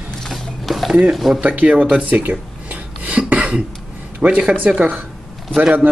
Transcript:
И вот такие вот отсеки. В этих отсеках зарядное